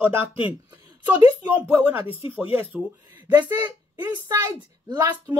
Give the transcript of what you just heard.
other thing. So this young boy when I dey see for years, so they say inside last month.